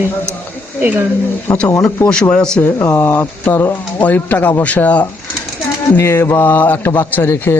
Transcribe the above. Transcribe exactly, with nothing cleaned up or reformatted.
এই কারণে। আচ্ছা, অনেক প্রবাসী ভাই আছে, আহ, তার ওয়াইফ টাকা পয়সা নিয়ে বা একটা বাচ্চা রেখে।